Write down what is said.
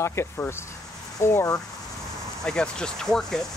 Lock it first, or I guess just torque it.